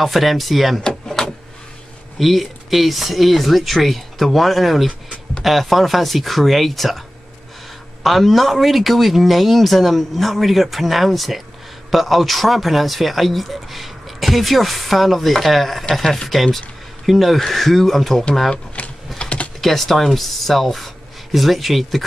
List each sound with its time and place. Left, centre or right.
0.0 s speech: centre
0.8 s a sound: centre
2.1 s speech: centre
8.0 s speech: centre
18.8 s typing: left
19.6 s speech: centre